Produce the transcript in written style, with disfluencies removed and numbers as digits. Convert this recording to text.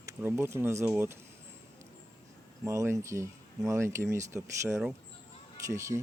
Роботу на завод. Маленьке місто Пшеров, Чехії.